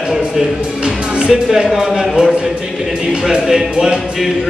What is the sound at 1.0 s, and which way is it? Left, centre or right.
Music, right.